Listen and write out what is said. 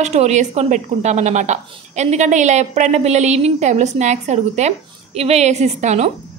Store చేసుకొని పెట్టుకుంటామన్నమాట. ఎందుకంటే ఇలా ఎప్పుడైనా పిల్లలు ఈవినింగ్ టైంలో స్నాక్స్ అడిగితే ఇవే వేసిస్తాను.